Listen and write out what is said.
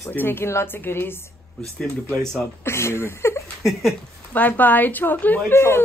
We're taking lots of goodies. We steamed the place up. Bye bye, chocolate.